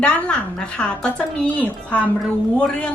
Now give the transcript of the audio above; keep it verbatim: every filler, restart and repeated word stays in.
ด้านหลังนะคะก็จะมีความรู้เรื่อง